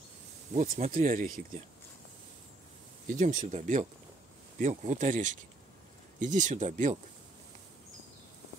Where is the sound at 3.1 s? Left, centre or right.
Right.